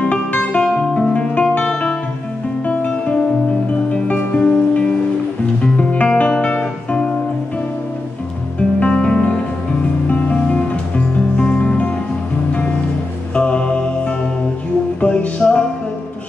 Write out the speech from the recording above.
Hay un paisaje en tus